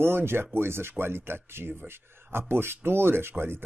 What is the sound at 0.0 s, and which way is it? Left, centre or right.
Speech, right.